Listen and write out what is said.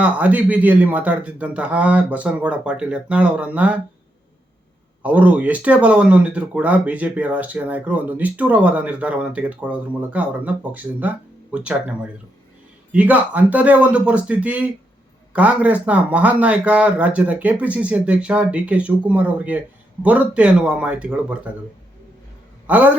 ಹಾದಿ ಬೀದಿಯಲ್ಲಿ ಮಾತಾಡ್ತಿದ್ದಂತಹ ಬಸವನಗೌಡ ಪಾಟೀಲ್ ಯತ್ನಾಳ್ ಅವರನ್ನ ಅವರು ಎಷ್ಟೇ ಬಲವನ್ನು ಹೊಂದಿದ್ರು ಕೂಡ ಬಿಜೆಪಿಯ ರಾಷ್ಟ್ರೀಯ ನಾಯಕರು ಒಂದು ನಿಷ್ಠುರವಾದ ನಿರ್ಧಾರವನ್ನು ತೆಗೆದುಕೊಳ್ಳೋದ್ರ ಮೂಲಕ ಅವರನ್ನು ಪಕ್ಷದಿಂದ ಉಚ್ಚಾಟನೆ ಮಾಡಿದರು. ಈಗ ಅಂಥದೇ ಒಂದು ಪರಿಸ್ಥಿತಿ ಕಾಂಗ್ರೆಸ್ನ ಮಹಾನ್ ನಾಯಕ, ರಾಜ್ಯದ ಕೆಪಿಸಿಸಿ ಅಧ್ಯಕ್ಷ ಡಿಕೆ ಶಿವಕುಮಾರ್ ಅವರಿಗೆ ಬರುತ್ತೆ ಅನ್ನುವ ಮಾಹಿತಿಗಳು ಬರ್ತಾ ಇದ್ದಾವೆ. ಹಾಗಾದ್ರೆ.